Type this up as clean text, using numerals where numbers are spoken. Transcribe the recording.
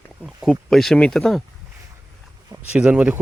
खूप पैसे मिळतात हां सीझनमध्ये. खूप.